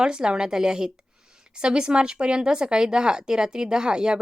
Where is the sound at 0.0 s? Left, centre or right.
Centre.